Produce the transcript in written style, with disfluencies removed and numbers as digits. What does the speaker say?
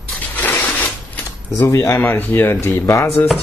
Sowie einmal hier die Basis.